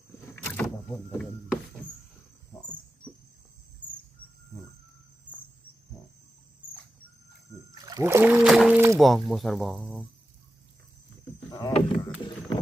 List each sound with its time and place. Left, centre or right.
0.5 s vehicle: centre
7.7 s speech: centre
11.5 s a sound: left